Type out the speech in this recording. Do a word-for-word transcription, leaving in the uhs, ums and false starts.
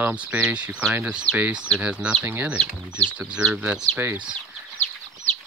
Space, you find a space that has nothing in it, and you just observe that space.